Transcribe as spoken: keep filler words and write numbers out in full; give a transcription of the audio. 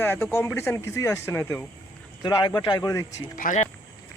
এত কম্পিটিশান, কিছুই আসছে না তো। চলো আরেকবার ট্রাই করে দেখছি। ফাঁকা।